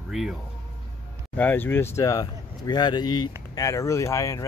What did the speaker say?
Real. Guys, we had to eat at a really high-end